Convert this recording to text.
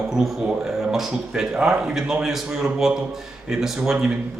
Руху маршрут 5А і відновлює свою роботу. І на сьогодні він